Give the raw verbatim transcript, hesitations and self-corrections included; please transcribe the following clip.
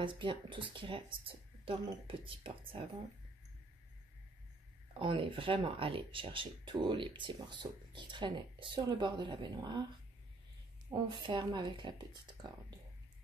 Bien tout ce qui reste dans mon petit porte-savon. On est vraiment allé chercher tous les petits morceaux qui traînaient sur le bord de la baignoire. On ferme avec la petite corde.